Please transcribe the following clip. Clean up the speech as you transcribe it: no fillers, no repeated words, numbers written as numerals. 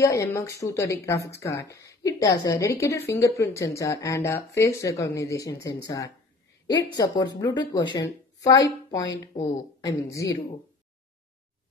MX230 graphics card. It has a dedicated fingerprint sensor and a face recognition sensor. It supports Bluetooth version 5.0, I mean 0.